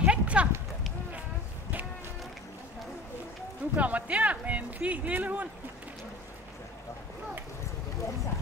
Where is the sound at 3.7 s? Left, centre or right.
Right.